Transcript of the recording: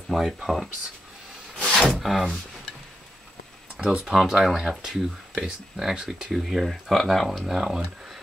My pumps. Those pumps, I only have two, actually two here. That one, that one.